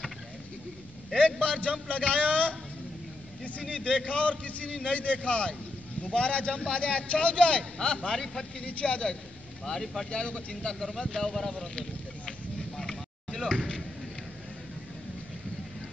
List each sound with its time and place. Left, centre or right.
1.1 s a man's voice: left
3.6 s a man's voice: left
8.1 s speech: centre
8.6 s speech: left
9.7 s speech: centre
10.1 s speech: left; by 11.5 s centre